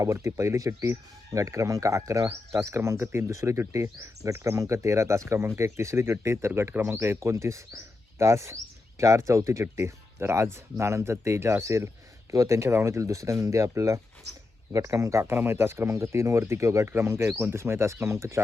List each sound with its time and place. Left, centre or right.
0.0 s speech: right
15.3 s speech: right